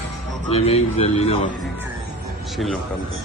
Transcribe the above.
Yemeğin güzelliğine bakın. Çin lokantası.